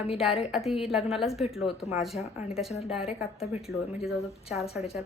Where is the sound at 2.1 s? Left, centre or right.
Left.